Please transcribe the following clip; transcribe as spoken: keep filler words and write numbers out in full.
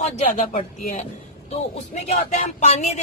बहुत ज्यादा पड़ती है। तो उसमें क्या होता है, हम पानी।